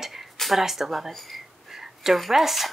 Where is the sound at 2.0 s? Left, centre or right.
Centre.